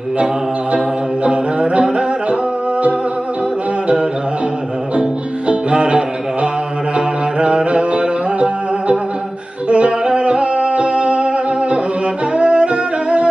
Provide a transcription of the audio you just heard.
La la da da da da la da da da la da da da da da da la da da.